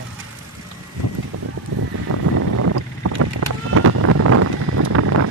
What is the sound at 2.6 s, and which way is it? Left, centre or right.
Boat, right.